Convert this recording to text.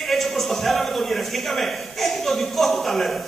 Έτσι όπως το θέλαμε, τον ονειρευτήκαμε. Έχει το δικό του ταλέντο.